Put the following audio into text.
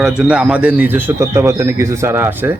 করার জন্য আমাদের নিজস্ব তত্ত্বাবধানে কিছু চারা আসে।